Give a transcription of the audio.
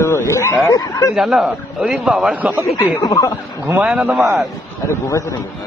হ্যাঁ, তুমি জানো? ওরে বাবার, কবে ঘুমায় না তোমার? আরে ঘুমাইছে নাকি?